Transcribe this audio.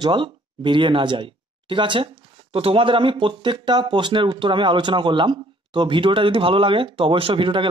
জল বেরিয়ে না যায়। ঠিক আছে, তো তোমাদের আমি প্রত্যেকটা প্রশ্নের উত্তর আমি আলোচনা করলাম। তো ভিডিওটা যদি ভালো লাগে তো অবশ্যই ভিডিওটাকে